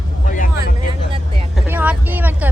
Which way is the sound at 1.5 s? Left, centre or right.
Centre.